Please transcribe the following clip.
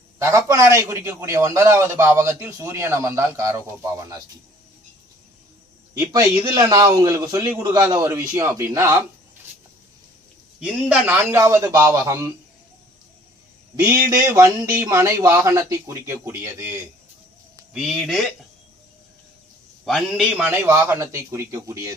தகப்பனாரை குறிக்கக்கூடிய ஒன்பதாவது பாவகத்தில் சூரியன் அமர்ந்தால் காரகோ பாவநாஸ்தி. இப்ப இதுல நான் உங்களுக்கு சொல்லிக் கொடுக்காத ஒரு விஷயம் அப்படின்னா, இந்த நான்காவது பாவகம் வீடு, வண்டி, மனை, வாகனத்தை குறிக்கக்கூடியது. வீடு, வண்டி, மனை, வாகனத்தை குறிக்கக்கூடியது.